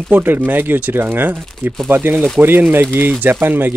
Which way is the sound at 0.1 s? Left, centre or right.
Right.